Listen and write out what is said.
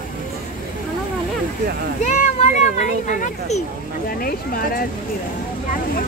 Ganesh Maharaj.